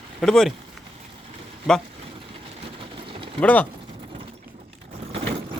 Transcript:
ഇങ്ങോട്ട് പോര്, വാ, ഇവിടെ വാ.